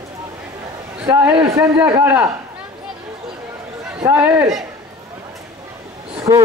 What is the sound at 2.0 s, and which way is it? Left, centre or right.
Speech, centre.